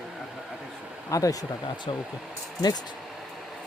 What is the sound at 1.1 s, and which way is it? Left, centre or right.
Speech, left.